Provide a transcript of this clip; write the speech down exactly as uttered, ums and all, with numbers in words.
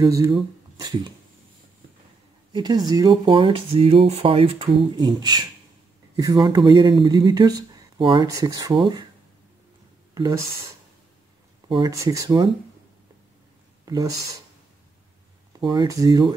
zero three. It is zero point zero five two inch. If you want to measure in millimeters, zero point six four plus zero point six one plus zero point zero.